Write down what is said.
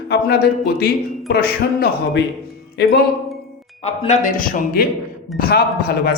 আপনাদের প্রতি প্রসন্ন হবে এবং আপনাদের সঙ্গে ভাব ভালোবাসা।